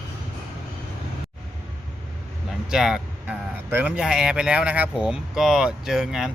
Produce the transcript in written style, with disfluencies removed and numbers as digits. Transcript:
หลังจาก เติมน้ำยาแอร์ไปแล้วนะครับผมก็เจองาน